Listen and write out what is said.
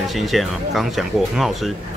很新鲜啊，刚刚讲过，很好吃。